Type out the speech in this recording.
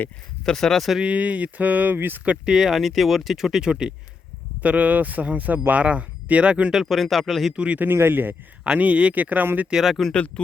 तर सरासरी इथं 20 कट्टे आणि ते वरचे छोटे छोटे, तर 6 6 12 13 क्विंटलपर्यंत आपल्याला ही तूर इथं निघाली आहे. आणि एक एकरामध्ये 13 क्विंटल तूर.